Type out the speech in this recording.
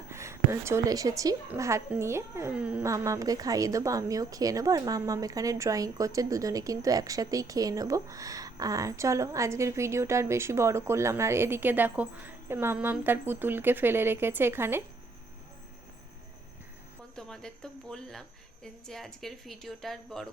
চলে এসেছি ভাত নিয়ে, মাম্মামকে খাইয়ে দেবো, আমিও খেয়ে নেবো। আর মাম্মাম এখানে ড্রয়িং করছে, দুজনে কিন্তু একসাথেই খেয়ে নেবো। আর চলো আজকের ভিডিওটা আর বেশি বড় করলাম না। আর এদিকে দেখো মাম্মাম তার পুতুলকে ফেলে রেখেছে এখানে। তোমাদের তো বললাম যে আজকের ভিডিওটা আর বড়।